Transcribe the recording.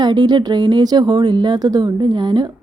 അടിയിൽ drainage whole ഇല്ലാത്തത് കൊണ്ട് ഞാൻ